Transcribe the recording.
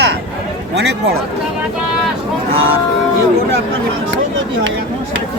অনেক বড়। আর এই গরুটা আপনার মাংস যদি হয় এখন।